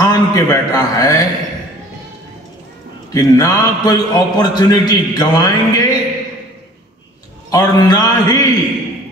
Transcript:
ठान के बैठा है कि ना कोई अपॉर्चुनिटी गंवाएंगे और ना ही।